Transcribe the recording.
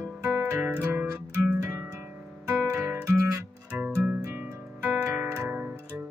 (no speech)